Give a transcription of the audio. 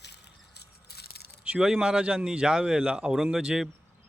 शिवाजी महाराजांनी ज्या वेळेला औरंगजेब